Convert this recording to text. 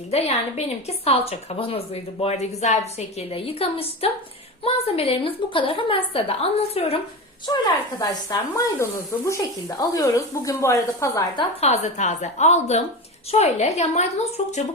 Yani benimki salça kavanozuydu bu arada, güzel bir şekilde yıkamıştım. Malzemelerimiz bu kadar. Hemen size de anlatıyorum. Şöyle arkadaşlar, maydanozu bu şekilde alıyoruz. Bugün bu arada pazarda taze taze aldım. Şöyle ya, maydanoz çok çabuk